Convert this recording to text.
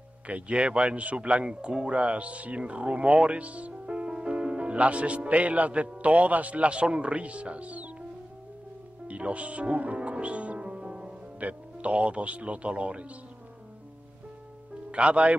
Que lleva en su blancura sin rumores las estelas de todas las sonrisas y los surcos de todos los dolores. Cada